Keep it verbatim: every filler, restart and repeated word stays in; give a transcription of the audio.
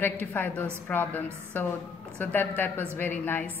Rectify those problems. So, so that, that was very nice.